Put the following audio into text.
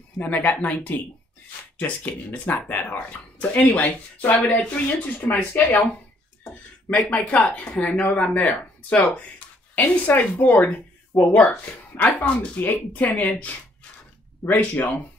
And I got 19. Just kidding, it's not that hard. So anyway, so I would add 3 inches to my scale, make my cut, and I know that I'm there. So any size board will work. I found that the 8 and 10 inch ratio.